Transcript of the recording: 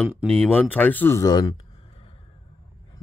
你们才是人。